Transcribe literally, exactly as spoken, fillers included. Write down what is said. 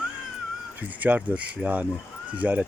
Tüccardır yani ticaret.